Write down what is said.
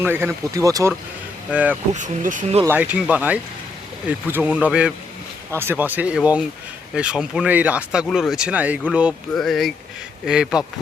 এখানে প্রতি বছর খুব সুন্দর সুন্দর লাইটিং বানায় এই পুজো মণ্ডপের আশেপাশে এবং এই সম্পূর্ণ এই রাস্তাগুলো রয়েছে না, এইগুলো এই।